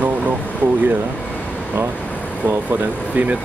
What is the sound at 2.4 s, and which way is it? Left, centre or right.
Speech, right.